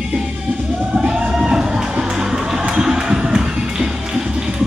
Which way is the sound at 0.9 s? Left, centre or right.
Right.